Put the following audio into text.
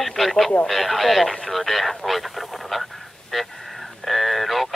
しっかりと、速いリズムで動いてくることな。で、ローカ